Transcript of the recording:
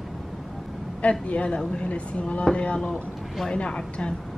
Aad iyo aada uga helaysiin, walaalayaalo, waa inaa cabtaan.